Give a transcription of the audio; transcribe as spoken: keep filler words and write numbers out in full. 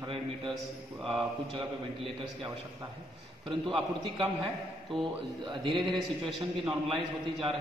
Metres, कुछ जगह पे वेंटिलेटर्स की आवश्यकता है, परंतु आपूर्ति कम है तो धीरे धीरे सिचुएशन भी नॉर्मलाइज होती जा रही।